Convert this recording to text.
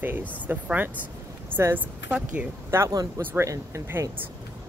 Face. The front says, fuck you. That one was written in paint.